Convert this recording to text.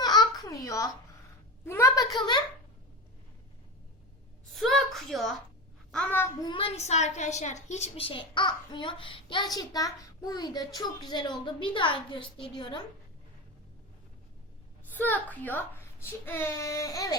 Akmıyor. Buna bakalım. Su akıyor. Ama bundan ise arkadaşlar hiçbir şey akmıyor. Gerçekten bu video çok güzel oldu. Bir daha gösteriyorum. Su akıyor. Evet.